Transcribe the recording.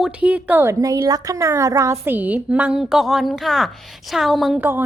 ที่เกิดในลัคนาราศีมังกรค่ะ ชาวมังกร